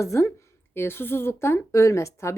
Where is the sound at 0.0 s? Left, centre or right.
Left.